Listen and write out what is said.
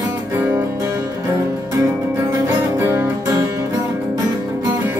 (no speech)